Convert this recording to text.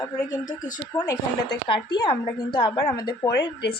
তারপরে কিন্তু কিছুক্ষণ এখানটাতে কাটিয়ে আমরা কিন্তু আবার আমাদের পরের।